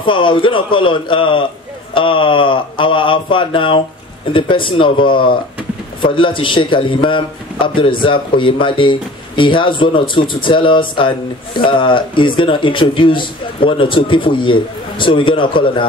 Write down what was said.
We're going to call on our Alfa now in the person of Fadilati Sheikh Al-Imam Abdulrazak Oyemade. He has one or two to tell us, and he's going to introduce one or two people here. So we're going to call on our